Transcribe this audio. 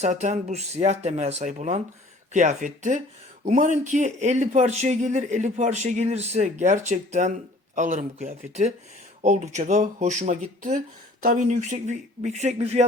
Zaten bu siyah temaya sahip olan kıyafetti. Umarım ki 50 parçaya gelir. 50 parça gelirse gerçekten alırım bu kıyafeti. Oldukça da hoşuma gitti. Tabii yine yüksek bir fiyat.